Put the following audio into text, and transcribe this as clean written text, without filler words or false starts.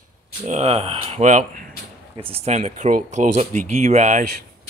Well, I guess it's time to close up the garage.